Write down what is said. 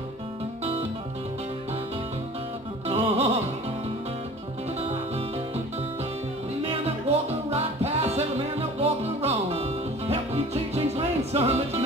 Uh-huh. Man that walk the right path, every man that walk the wrong. Help you change lanes, son, but you